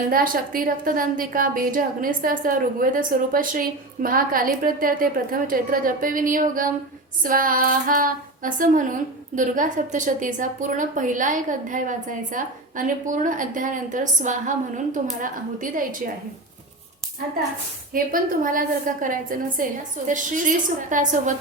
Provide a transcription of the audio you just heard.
शक्ती रक्तदंतिका बीज अग्निस्त्र ऋग्वेद स्वरूप श्री महाकाली प्रत्यर्थे प्रथम चैत्र जपे विनियोगम स्वाहा असं म्हणून दुर्गा सप्तशतीचा पूर्ण पहिला एक अध्याय वाचायचा आणि पूर्ण अध्यायानंतर स्वाहा म्हणून तुम्हाला आहुती द्यायची आहे. आता हे पण तुम्हाला जर का करायचं नसेल तर श्री सुक्तासोबत.